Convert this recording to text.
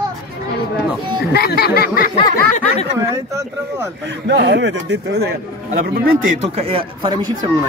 No. Come hai detto l'altra volta? No, vabbè, ti ho detto. Allora, probabilmente tocca fare amicizia con una.